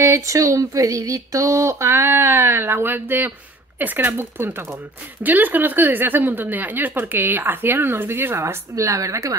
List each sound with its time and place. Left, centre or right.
0.0 s speech: right